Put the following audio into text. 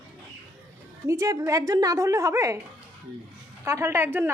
নিচে একজন না ধরলে হবে? কাঁঠালটা একজন না।